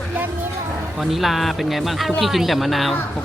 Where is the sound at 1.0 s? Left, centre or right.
Centre.